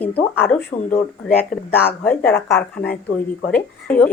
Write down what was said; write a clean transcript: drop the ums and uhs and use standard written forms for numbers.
কিন্তু আরও সুন্দর র্যাক দাগ হয় যারা কারখানায় তৈরি করে।